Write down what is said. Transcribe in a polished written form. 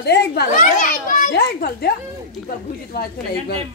ইকবাল, দে ইকবাল, দে ইকবাল, ঘুরে দিতে পারছে না ইকবাল।